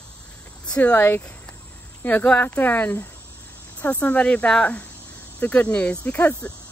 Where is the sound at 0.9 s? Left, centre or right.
Left.